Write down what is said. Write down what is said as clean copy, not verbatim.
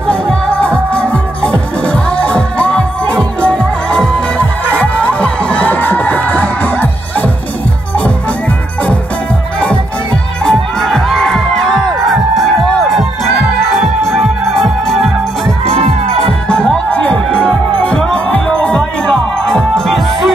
হচ্ছে জনপ্রিয় গায়িকা।